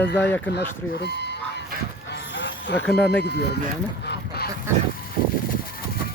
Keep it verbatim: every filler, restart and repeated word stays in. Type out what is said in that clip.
Biraz daha yakınlaştırıyorum. Yakınlarına gidiyorum yani.